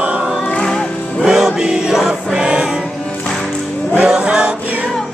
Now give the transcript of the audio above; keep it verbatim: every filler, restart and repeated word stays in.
We'll be your friend. We'll help you.